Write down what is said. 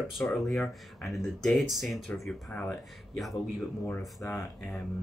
Sort of layer, and in the dead center of your palette you have a wee bit more of that.